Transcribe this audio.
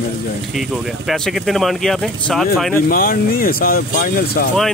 मिल जाएगा। ठीक हो गया। पैसे कितने डिमांड किया आपने? 7 फाइनल? डिमांड नहीं है, फाइनल 7।